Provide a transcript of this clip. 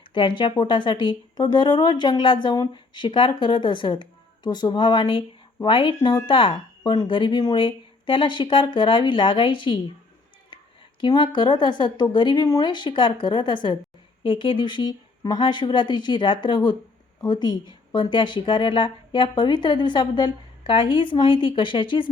त्यांच्या पोटासाठी तो दररोज जंगलात जाऊन शिकार करत असत. तो स्वभावाने वाईट नव्हता, पण गरिबीमुळे त्याला शिकार करावी लागायची किंवा करत असत. तो गरिबीमुळे शिकार करत असत. एके दिवशी महाशिवरात्रीची रात्र होती, पण त्या शिकाऱ्याला या पवित्र दिवसाबद्दल काहीच माहिती, कशाचीच.